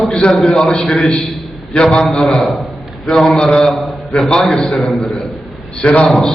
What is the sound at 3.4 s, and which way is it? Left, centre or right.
Mantra, centre.